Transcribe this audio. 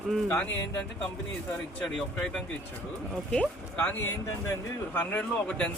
కానీ ఏంటంటే కంపెనీ ఈసారి ఇచ్చాడు, ఈ ఒక్క ఐటమ్ కి ఇచ్చాడు. కానీ ఏంటంటే అండి, 100 లో ఒక 10.